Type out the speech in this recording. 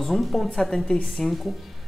1.75.